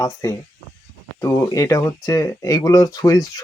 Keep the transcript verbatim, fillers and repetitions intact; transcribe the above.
আছে। তো এটা হচ্ছে এইগুলোর সুইচ।